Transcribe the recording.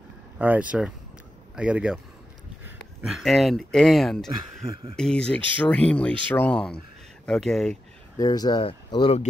All right, sir, I gotta go. And he's extremely strong. Okay, there's a little.